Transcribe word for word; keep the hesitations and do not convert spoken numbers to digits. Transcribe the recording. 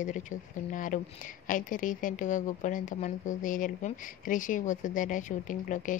ఎదురు చూస్తున్నారు. అయితే రీసెంట్గా Guppedantha Manasu serial fame Rishi Vasudhara shooting location.